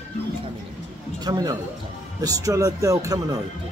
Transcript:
Camino. Estrella del Camino.